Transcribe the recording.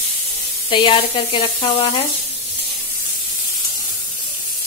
तैयार करके रखा हुआ है।